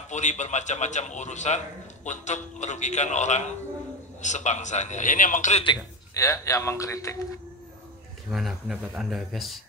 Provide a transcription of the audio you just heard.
Mencampuri bermacam-macam urusan untuk merugikan orang sebangsanya. Ini yang mengkritik, ya, yang mengkritik. Gimana pendapat Anda, guys?